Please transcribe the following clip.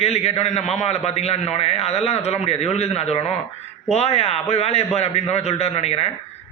கேள்வி கேட்டோன்னே என்ன மாமா வேலை பார்த்தீங்களான்னோடனே அதெல்லாம் நான் சொல்ல முடியாது, இவளுக்கு நான் சொல்லணும், போயா போய் வேலையை பாரு அப்படின்ற மாதிரி சொல்லிட்டாருன்னு நினைக்கிறேன்.